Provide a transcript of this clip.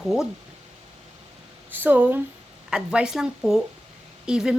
So, advice lang po, even